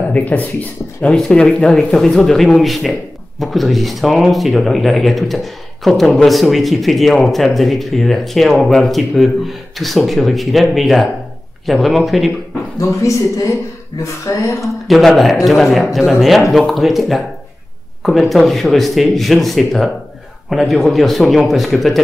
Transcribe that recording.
Avec la Suisse. Avec le réseau de Raymond Michelet. Beaucoup de résistance, il a tout. Quand on le voit sur Wikipédia, on tape David Puyverquière, on voit un petit peu tout son curriculum, mais il a vraiment fait des... Donc lui, c'était le frère de ma mère. Donc on était là. Combien de temps je suis resté, je ne sais pas. On a dû revenir sur Lyon parce que peut-être